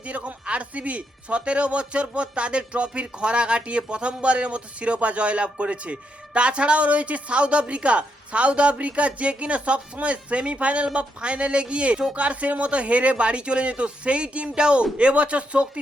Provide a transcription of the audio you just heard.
যেরকম আরসিবি 17 বছর পর তাদের ট্রফির খরা কাটিয়ে প্রথমবারের মতো শিরোপা জয়লাভ করেছে। তাছাড়াও রয়েছে সাউথ আফ্রিকা। সাউথ আফ্রিকা যে কিনা সবসময় সেমিফাইনাল বা ফাইনালে গিয়ে চোকার্সের মতো হেরে বাড়ি চলে যেত, সেই টিমটাও এবছর শক্তি।